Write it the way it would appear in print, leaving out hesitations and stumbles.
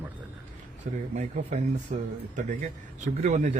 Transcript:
ಮಾಡ್ತಾ ಇದ್ದಾರೆ. ಸರಿ, ಮೈಕ್ರೋ ಫೈನಾನ್ಸ್ ತಡೆಗೆ ಸುಗ್ರೀವಾಜ್ಞೆ.